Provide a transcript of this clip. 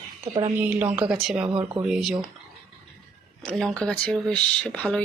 তারপর আমি এই লঙ্কা গাছে ব্যবহার করি, এই যে লঙ্কা গাছেরও বেশ ভালোই।